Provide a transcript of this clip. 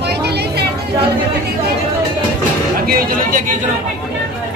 अग्गे चलो जी, अग्गे चलो।